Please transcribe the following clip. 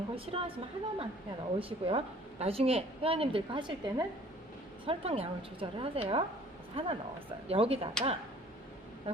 거 싫어하시면 하나만 그냥 넣으시고요. 나중에 회원님들 거 하실 때는 설탕 양을 조절을 하세요. 그래서 하나 넣었어요. 여기다가.